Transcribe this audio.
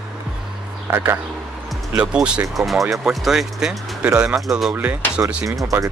Acá. Lo puse como había puesto este, pero además lo doblé sobre sí mismo para que